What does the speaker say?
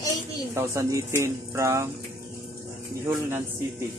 2018 from Guihulngan City.